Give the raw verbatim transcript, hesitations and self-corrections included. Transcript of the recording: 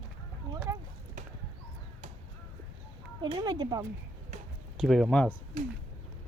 এটার মধ্যে পাবো। কি পাইবা মাছ?